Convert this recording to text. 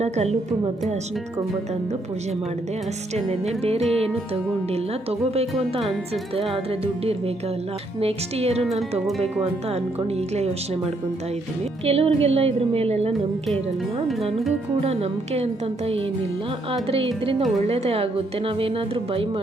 ಕಲ್ಲುಪ್ಪು ಮತ್ತು ಅರ್ಶಿಣದ ಕೊಂಬು ತಂದು ಪೂಜೆ ಮಾಡಿದೆ ಅಷ್ಟೇನೆ, ಬೇರೆ ಏನು ತಗೊಂಡಿಲ್ಲ. ತಗೋಬೇಕು ಅಂತ ಅನಿಸುತ್ತೆ, ಆದರೆ ದುಡ್ಡು ಇರಬೇಕಲ್ಲ. ನೆಕ್ಸ್ಟ್ ಇಯರು ನಾನು ತಗೋಬೇಕು ಅಂತ ಅಂದ್ಕೊಂಡು ಈಗಲೇ ಯೋಚನೆ ಮಾಡ್ಕೊತಾ ಇದ್ದೀನಿ. ಕೆಲವ್ರಿಗೆಲ್ಲ ಇದ್ರ ಮೇಲೆಲ್ಲ ನಂಬಿಕೆ ಇರಲ್ಲ, ನನಗೂ ಕೂಡ ನಂಬಿಕೆ ಅಂತಂತ ಏನಿಲ್ಲ. ಆದರೆ ಇದರಿಂದ ಒಳ್ಳೇದೇ ಆಗುತ್ತೆ. ನಾವೇನಾದರೂ ಬೈ.